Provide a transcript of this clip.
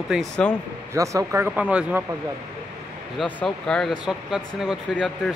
Manutenção, já saiu carga pra nós, viu, rapaziada? Já saiu carga, só que por causa desse negócio de feriado.